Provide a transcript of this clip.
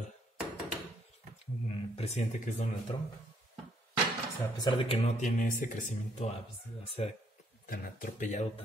presidente que es Donald Trump. O sea, a pesar de que no tiene ese crecimiento, o sea, tan atropellado,